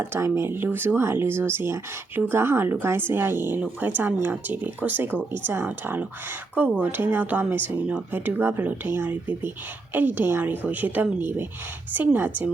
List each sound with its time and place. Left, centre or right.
0.0 s speech: right